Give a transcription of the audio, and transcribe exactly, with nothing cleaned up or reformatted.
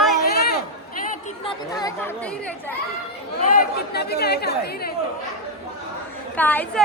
कितना भी खाए, खाते ही रहता है. कितना भी खाए, खाते ही रहता है. काय?